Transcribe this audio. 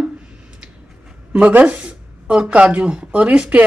मगज और काजू, और इसके।